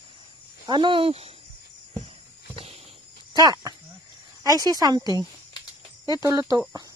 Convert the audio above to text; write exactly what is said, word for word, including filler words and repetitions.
Ano yung... Ka, I see something. Ito luto.